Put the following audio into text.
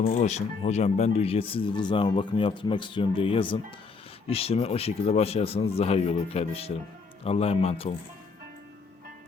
Ulaşın. Hocam ben de ücretsiz yıldızname bakımı yaptırmak istiyorum diye yazın. İşlemi o şekilde başlarsanız daha iyi olur kardeşlerim. Allah'a emanet olun.